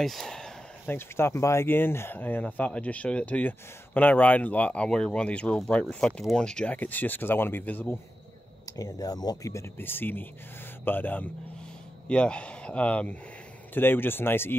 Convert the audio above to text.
Guys, thanks for stopping by again, and I thought I'd just show that to you. When I ride a lot, I wear one of these real bright reflective orange jackets just because I want to be visible and want people to see me. But yeah, today was just a nice